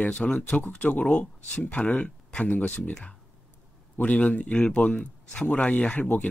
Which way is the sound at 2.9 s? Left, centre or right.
Centre.